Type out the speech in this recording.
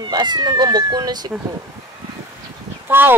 맛있는 거 먹고는 싶고. 다.